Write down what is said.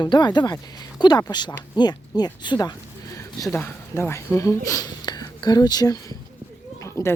Давай, давай. Куда пошла? Не, не, сюда. Сюда, давай. Угу. Короче, де.